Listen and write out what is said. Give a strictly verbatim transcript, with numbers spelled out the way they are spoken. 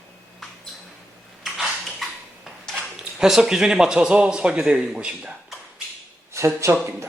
HACCP 기준에 맞춰서 설계되어 있는 곳입니다. 세척기입니다.